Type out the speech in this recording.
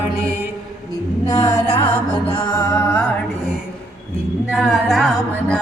ನಿನ್ನ ರಾಮನಾಡೆ, ನಿನ್ನ ರಾಮನ.